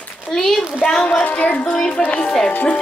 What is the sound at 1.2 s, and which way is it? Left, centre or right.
Music, left.